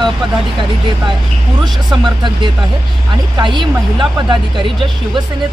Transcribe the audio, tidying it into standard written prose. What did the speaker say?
पदाधिकारी देत आहे, पुरुष समर्थक देत आहेत आणि काही महिला पदाधिकारी ज्या शिवसेनेत.